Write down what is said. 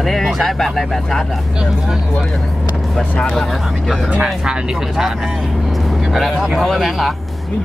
อันนี้ใช้แบตอะไรแบตชาร์จเหรอ แบตชาร์จเหรอ ชาร์จอันนี้เครื่องชาร์จ อะไรมี power bank เหรอ?